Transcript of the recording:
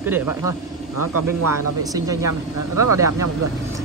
Cứ để vậy thôi. Đó, còn bên ngoài là vệ sinh cho anh em này. Đấy, rất là đẹp nha mọi người.